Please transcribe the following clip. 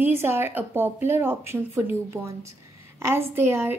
These are a popular option for newborns as they are